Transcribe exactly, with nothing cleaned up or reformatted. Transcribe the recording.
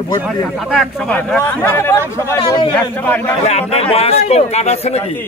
আপনার বয়স্ক কার্ড আছে নাকি?